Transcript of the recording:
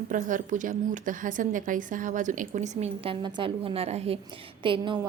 प्रहर पूजा मुहूर्त हा संध्याकाळी 6 वाजून 19 मिनिटांना चालू होणार आहे ते 9.